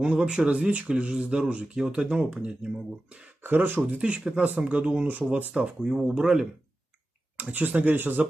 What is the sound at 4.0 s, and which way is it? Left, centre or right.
Speech, right.